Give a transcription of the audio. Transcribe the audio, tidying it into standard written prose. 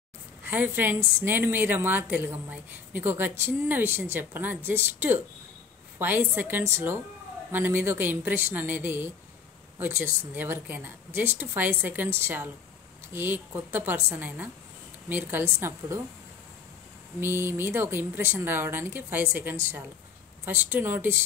Hi friends, నేను మీ రమా తెలుగమ్మాయి. మీకు ఒక చిన్న విషయం చెప్పనా? జస్ట్ 5 సెకండ్స్లో మన మీద ఒక ఇంప్రెషన్ అనేది వచ్చేస్తుంది ఎవరికైనా. జస్ట్ 5 సెకండ్స్ చాలు. ఏ కొత్త పర్సన్ అయినా మీరు కలిసినప్పుడు మీ మీద ఒక ఇంప్రెషన్ రావడానికి 5 సెకండ్స్ చాలు. First notice.